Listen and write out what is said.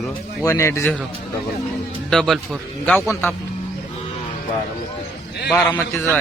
180. 44. 44. गाव कोणतं आपलं? बारामती. बारामतीचं.